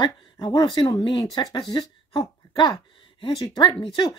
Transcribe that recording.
I wouldn't have seen no mean text messages. Oh, my God. And she threatened me, too.